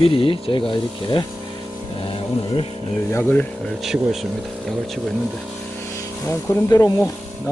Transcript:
미리 제가 이렇게 오늘 약을 치고 있습니다. 약을 치고 있는데 그런대로 뭐.